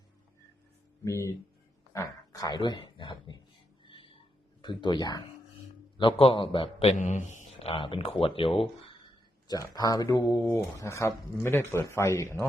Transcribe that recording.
มี ขายด้วยนะครับนี่ ผึ้งตัวอย่าง แล้วก็แบบเป็นขวดเดี๋ยว จะพาไปดูนะครับ ไม่ได้เปิดไฟอีกเนาะ